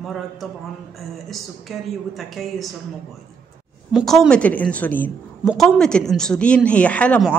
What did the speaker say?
مرض طبعا السكري وتكيس المبايض. مقاومة الأنسولين. مقاومة الأنسولين هي حالة.